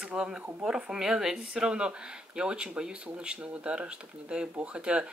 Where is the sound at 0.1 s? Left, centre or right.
Right.